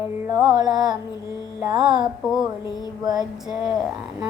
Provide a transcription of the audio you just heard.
എള്ളോളമില്ല പൊലിവചനം.